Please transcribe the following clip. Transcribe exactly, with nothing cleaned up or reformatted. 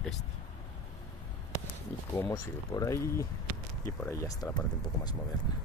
Este. Y cómo sigue por ahí. Y por ahí ya está la parte un poco más moderna.